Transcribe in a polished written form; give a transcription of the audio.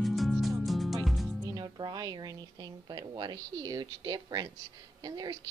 It's still not quite, you know, dry or anything, but what a huge difference. And there's